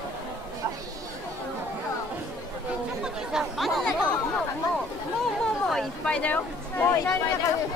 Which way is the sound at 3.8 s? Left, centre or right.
Centre.